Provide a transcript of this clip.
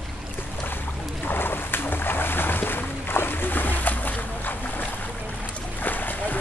(no speech)